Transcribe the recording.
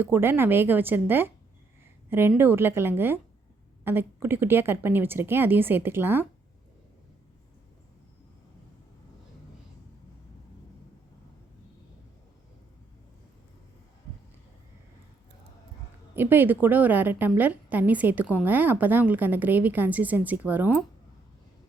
இது கூட நான் வேக வச்சுருந்த 2 உருளைக்கிழங்கு அதை குட்டி குட்டியாக கட் பண்ணி வச்சுருக்கேன், அதையும் சேர்த்துக்கலாம். இப்போ இது கூட ஒரு அரை டம்ளர் தண்ணி சேர்த்துக்கோங்க. அப்போ தான் உங்களுக்கு அந்த கிரேவி கன்சிஸ்டன்சிக்கு வரும்.